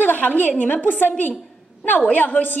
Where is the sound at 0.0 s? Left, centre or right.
Left.